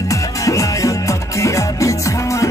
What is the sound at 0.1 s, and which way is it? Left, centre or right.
Music, left.